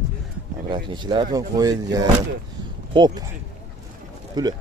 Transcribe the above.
Обратный klapan qo'yilgan. Xo'p. Puli.